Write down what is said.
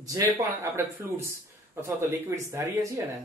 જે પણ આપણે ફ્લુઇડ્સ અથવા તો લિક્વિડ્સ ધારીએ છીએ ને.